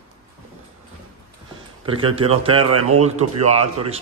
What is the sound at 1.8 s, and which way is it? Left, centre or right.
Speech, centre.